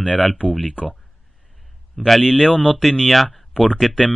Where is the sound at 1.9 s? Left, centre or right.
Centre.